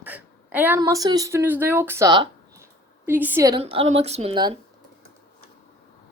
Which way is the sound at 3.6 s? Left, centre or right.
Right.